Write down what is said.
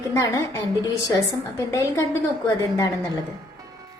എന്നാണ് എന്റെ ഒരു വിശ്വാസം. അപ്പോൾ എന്തായാലും കണ്ടു നോക്കൂ അതെന്താണെന്നുള്ളത്.